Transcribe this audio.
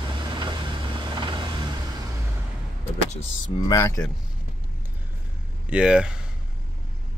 That bitch is smacking. Yeah.